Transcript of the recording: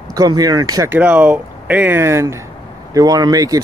Come here and check it out, and they want to make it.